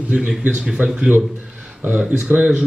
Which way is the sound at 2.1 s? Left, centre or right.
Right.